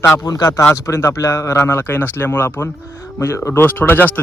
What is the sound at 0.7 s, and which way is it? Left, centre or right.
Speech, left.